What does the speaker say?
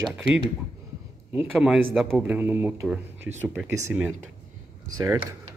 De acrílico, nunca mais dá problema no motor de superaquecimento, certo?